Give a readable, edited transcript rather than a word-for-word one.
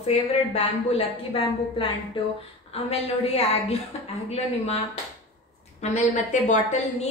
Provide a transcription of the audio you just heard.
Favourite bamboo, lucky bamboo plant. ಆಮೇಲೆ ನೋಡಿ ಆಗ್ಲೋನಿಮಾ, ಆಮೇಲೆ ಮತ್ತೆ ಬಾಟಲ್.